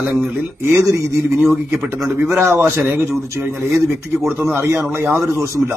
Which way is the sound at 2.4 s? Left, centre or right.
Right.